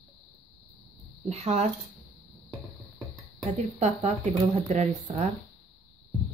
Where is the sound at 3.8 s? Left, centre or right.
Right.